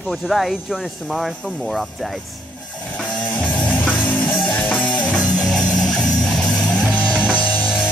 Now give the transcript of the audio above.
For today, join us tomorrow for more updates.